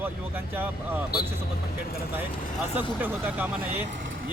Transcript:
युवकांच्या भविष्यासोबत पण खेळ करत आहे. असं कुठे होता कामा नये.